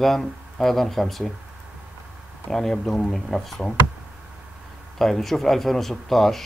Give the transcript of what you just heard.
أيضا 5، يعني يبدو هم نفسهم. طيب نشوف 2016.